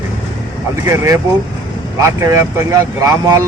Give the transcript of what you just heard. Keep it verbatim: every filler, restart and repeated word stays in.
అందుకే రేపు రాష్ట్ర వ్యాప్తంగా గ్రామాల్లో.